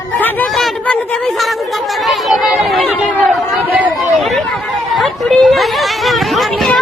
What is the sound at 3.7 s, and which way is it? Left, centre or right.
Chatter, right.